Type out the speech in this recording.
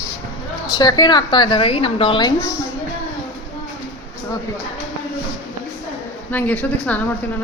Check in ಆಗ್ತಾ ಇದ್ದಾರೆ ನಮ್ಮ ಡಾರ್ಲಿಂಗ್ಸ್. ಓಕೆ, ನಂಗೆ ಎಷ್ಟೊತ್ತಿಗೆ ಸ್ನಾನ ಮಾಡ್ತೀನಿ ನಾನು.